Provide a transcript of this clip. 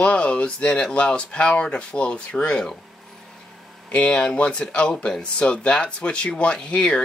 Closed, then it allows power to flow through. And once it opens, so that's what you want here.